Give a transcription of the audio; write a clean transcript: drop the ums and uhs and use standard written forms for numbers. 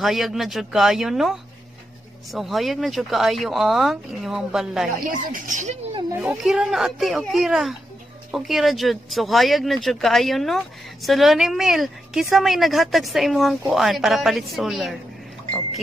Hayag na jud kaayo, no? So hayag na jud kaayo ang inyong balay. Okay ra na, ate, okay ra. Okay ra jud. So hayag na jud kaayo, no? So Loni Mil, kinsa may naghatag sa imuhang kuan para palit solar? Okay.